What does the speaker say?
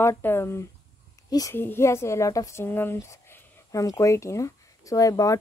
He has a lot of chewing gums from Kuwait, you know. So I bought.